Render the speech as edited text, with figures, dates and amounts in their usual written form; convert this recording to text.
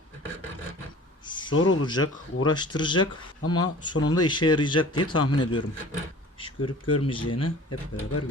Zor olacak, uğraştıracak ama sonunda işe yarayacak diye tahmin ediyorum. İş görüp görmeyeceğini hep beraber.